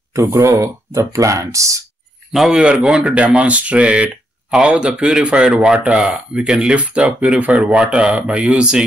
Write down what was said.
to grow the plants. Now we are going to demonstrate how the purified water, we can lift the purified water by using